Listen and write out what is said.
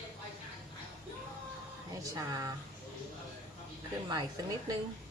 ให้ชา ขึ้นมาอีกสักนิดนึง